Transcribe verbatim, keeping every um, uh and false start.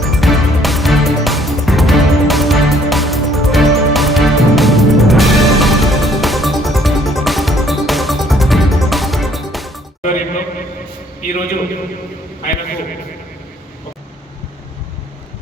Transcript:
ఆధ్వర్యంలో ఈరోజు ఆయనకు.